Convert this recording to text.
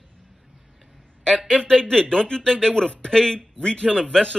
And if they did, don't you think they would have paid retail investors?